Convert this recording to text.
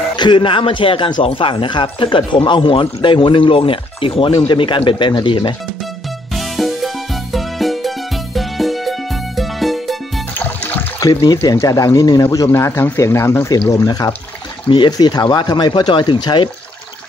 คือน้ำมันแชร์กันสองฝั่งนะครับ ถ้าเกิดผมเอาหัวใดหัวหนึ่งลงเนี่ย อีกหัวหนึ่งจะมีการเปลี่ยนแปลงทันทีเห็นไหม คลิปนี้เสียงจะดังนิดนึงนะผู้ชมนะ ทั้งเสียงน้ำทั้งเสียงลมนะครับ มี FC ถามว่าทำไมพ่อจอยถึงใช้